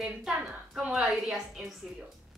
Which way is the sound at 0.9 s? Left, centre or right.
Centre.